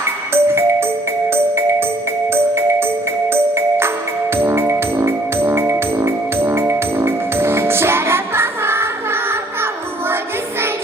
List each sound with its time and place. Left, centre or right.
0.3 s music: right
4.4 s music: right